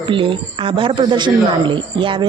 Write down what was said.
आपले आभार प्रदर्शन मानले. यावेळी.